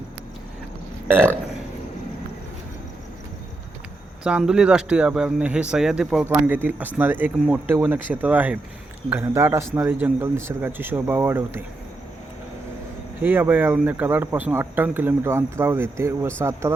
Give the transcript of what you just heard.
चांदोली राष्ट्रीय अभयारण्य हे सह्याद्री पर्वतरांगेतील असणारे एक मोठे वनक्षेत्र आहे. घनदाट असणारे जंगल निसर्गाची शोभा वाढवते. हे अभयारण्य कराडपासून 58 किलोमीटर अंतरावर येते व सातारा.